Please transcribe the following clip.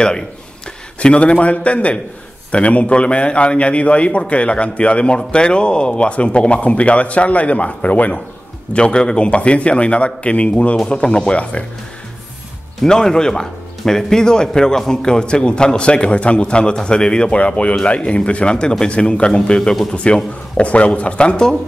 Queda bien. Si no tenemos el tendel, tenemos un problema añadido ahí porque la cantidad de mortero va a ser un poco más complicada echarla y demás. Pero bueno, yo creo que con paciencia no hay nada que ninguno de vosotros no pueda hacer. No me enrollo más. Me despido, espero corazón que os esté gustando. Sé que os están gustando esta serie de vídeos por el apoyo en like, es impresionante. No pensé nunca que un proyecto de construcción os fuera a gustar tanto.